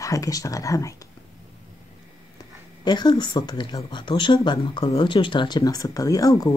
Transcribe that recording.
حاجة اشتغلها معاكي. آخر السطر ال 14 بعد ما كررتي واشتغلتي بنفس الطريقة وجوه.